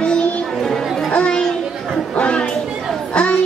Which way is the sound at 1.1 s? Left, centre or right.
Left.